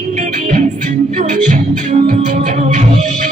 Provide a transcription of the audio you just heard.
సంతోషంతో.